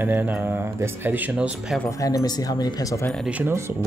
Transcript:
And then there's additional pair of hand. Let me see how many pairs of hand additionals.